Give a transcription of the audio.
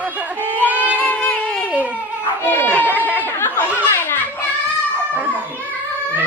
เย้ แล้วของพี่ใหม่ล่ะ